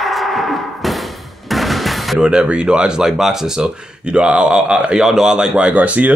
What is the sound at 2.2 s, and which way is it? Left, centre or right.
Speech, right.